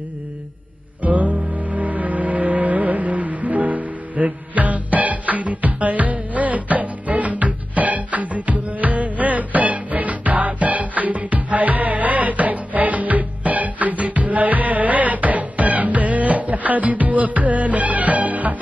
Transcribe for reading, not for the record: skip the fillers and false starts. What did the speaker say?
لو رجع شريط حياتك قلب في ذكرياتك، رجع شريط حياتك قلب في ذكرياتك، هتلاقي حبيب وفالك.